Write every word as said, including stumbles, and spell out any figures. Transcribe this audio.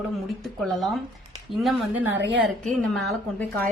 முடித்து கொள்ளலாம். இன்னும் வந்து நிறைய இருக்கு. இன்னும் மேலே கொண்டு போய் காய.